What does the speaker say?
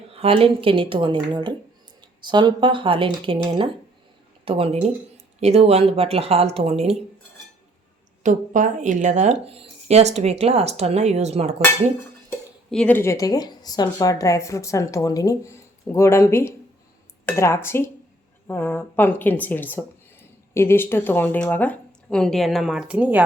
ಹಾಲಿನ ಕೆನೆ ತೊಗೊಂಡೀನಿ ನೋಡಿರಿ. ಸ್ವಲ್ಪ ಹಾಲಿನ ಕೆನೆಯನ್ನು ತೊಗೊಂಡೀನಿ. ಇದು ಒಂದು ಬಟ್ಲು ಹಾಲು ತೊಗೊಂಡೀನಿ. ತುಪ್ಪ ಇಲ್ಲದ ಎಷ್ಟು ಬೇಕಲ್ಲ ಅಷ್ಟನ್ನು ಯೂಸ್ ಮಾಡ್ಕೋತೀನಿ. ಇದ್ರ ಜೊತೆಗೆ ಸ್ವಲ್ಪ ಡ್ರೈ ಫ್ರೂಟ್ಸನ್ನು ತೊಗೊಂಡೀನಿ. ಗೋಡಂಬಿ, ದ್ರಾಕ್ಷಿ, ಪಂಪ್ಕಿನ್ ಸೀಡ್ಸು ಇದಿಷ್ಟು ತೊಗೊಂಡು ಇವಾಗ ಉಂಡೆಯನ್ನು ಮಾಡ್ತೀನಿ.